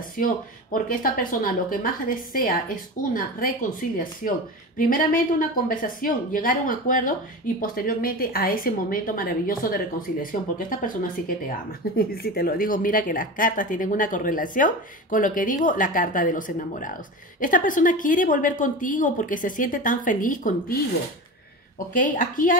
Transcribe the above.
Porque esta persona lo que más desea es una reconciliación. Primeramente una conversación, llegar a un acuerdo y posteriormente a ese momento maravilloso de reconciliación, porque esta persona sí que te ama. Si te lo digo, mira que las cartas tienen una correlación con lo que digo, la carta de los enamorados. Esta persona quiere volver contigo porque se siente tan feliz contigo. ¿Ok? Aquí